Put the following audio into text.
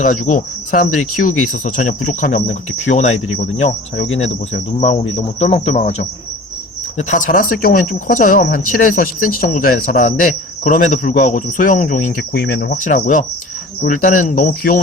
가지고 사람들이 키우기에 있어서 전혀 부족함이 없는 그렇게 귀여운 아이들이거든요. 자, 여기네도 보세요. 눈망울이 너무 똘망똘망하죠. 근데 다 자랐을 경우에는 좀 커져요. 한 7에서 10cm 정도 자라는데 그럼에도 불구하고 좀 소형종인 gecko임에는 확실하고요. 그리고 일단은 너무 귀여운.